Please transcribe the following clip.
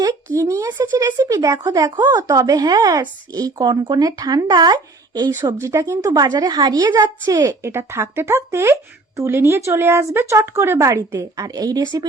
কি নিয়ে এসেছি রেসিপি দেখো দেখো। তবে হ্যাঁ, এই কনকনে ঠান্ডায় এই সবজিটা কিন্তু বাজারে হারিয়ে যাচ্ছে। এটা থাকতে থাকতে তুলে নিয়ে চলে আসবে চট করে বাড়িতে। আর এই রেসিপি।